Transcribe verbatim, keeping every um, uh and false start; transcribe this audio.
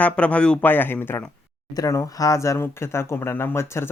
हा प्रभावी उपाय आहे मित्रांनो. मित्रांनो, हा आजार मुख्यतः कोंबड्यांना मच्छर.